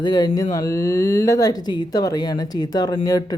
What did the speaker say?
അത് കഴിഞ്ഞ് നല്ലതായിട്ട് ചീത്ത പറയുകയാണ്. ചീത്ത പറഞ്ഞിട്ട്.